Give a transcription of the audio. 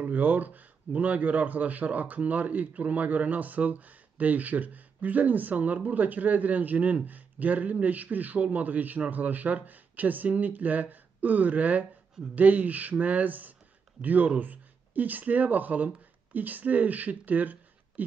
Oluyor. Buna göre arkadaşlar akımlar ilk duruma göre nasıl değişir? Güzel insanlar, buradaki R direncinin gerilimle hiçbir işi olmadığı için arkadaşlar kesinlikle IR değişmez diyoruz. XL'ye bakalım. XL eşittir.